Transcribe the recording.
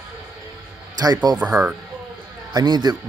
Type over her. I need to.